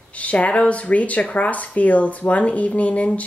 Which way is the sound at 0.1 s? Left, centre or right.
Left.